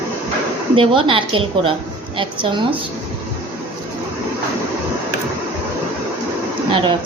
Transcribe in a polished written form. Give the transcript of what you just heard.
দেব নারকেল কোড়া 1 চামচ, আরও 1।